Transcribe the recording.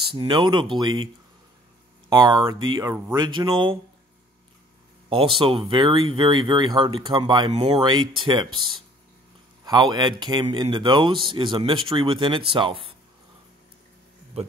Notably are the original, also very, very, very hard to come by Moray tips. How Ed came into those is a mystery within itself. But